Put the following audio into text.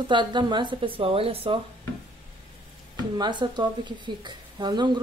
Resultado da massa, pessoal, olha só que massa top que fica. Ela não gruda.